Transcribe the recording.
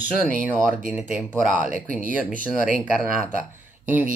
Sono in ordine temporale, quindi io mi sono reincarnata in